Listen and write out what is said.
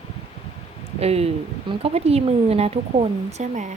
เออ มันก็พอดีมือนะทุกคนใช่ไหม